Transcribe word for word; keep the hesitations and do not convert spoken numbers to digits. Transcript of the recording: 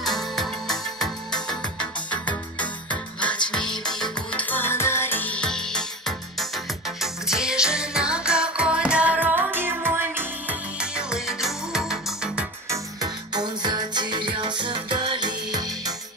Во тьме бегут фонари. Где же, на какой дороге мой милый друг? Он затерялся вдали.